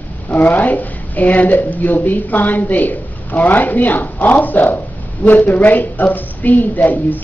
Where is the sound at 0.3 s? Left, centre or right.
Left.